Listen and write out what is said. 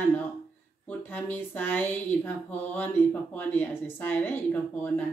ເນາະ ພຸດທະມີໄຊ ອິນພະພອນ ອິນພະພອນນີ້ເອົາໃຈໃສ່ເດ້ ອິນພະພອນນະ.